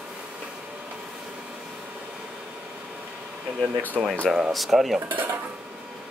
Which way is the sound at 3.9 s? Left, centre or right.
Centre.